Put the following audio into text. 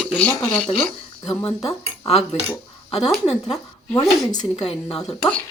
ಎಲ್ಲ ಪದಾರ್ಥಗಳು ಘಮ್ಮಂತ ಆಗಬೇಕು. ಅದಾದ ನಂತರ ಒಣ ಮೆಣಸಿನಕಾಯಿಯನ್ನು ನಾವು ಸ್ವಲ್ಪ.